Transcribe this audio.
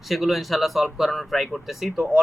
সেগুলো ইনশাল্লাহ সলভ করানোর ট্রাই করতেছি। তো।